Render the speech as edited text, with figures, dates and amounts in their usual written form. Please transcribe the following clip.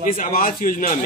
इस आवास योजना में।